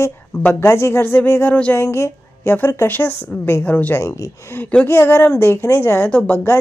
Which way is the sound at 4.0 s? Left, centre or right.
Left.